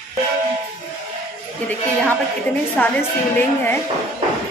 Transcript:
ये देखिए यहाँ पर कितने सारे शिवलिंग हैं।